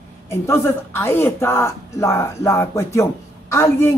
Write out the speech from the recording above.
Entonces ahí está la cuestión. Alguien.